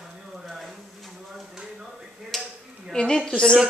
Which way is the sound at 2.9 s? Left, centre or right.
Centre.